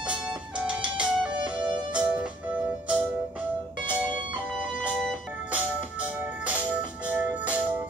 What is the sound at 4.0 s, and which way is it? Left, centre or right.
Music, centre.